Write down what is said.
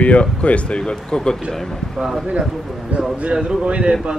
Bio, koje ste vi koliko godina imate? Pa, Evo, drugo ide, pa.